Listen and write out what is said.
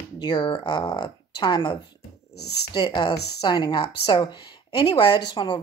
your time of signing up. So anyway, I just want to